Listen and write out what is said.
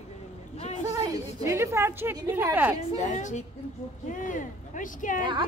Nilüfer çek, Nilüfer. Ben çektim, çok çektim. Hoş geldin.